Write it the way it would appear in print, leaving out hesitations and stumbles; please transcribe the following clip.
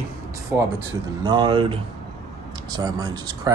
It's fiber to the node, so it means it's